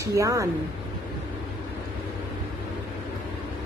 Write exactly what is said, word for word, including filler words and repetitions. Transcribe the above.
Yarn.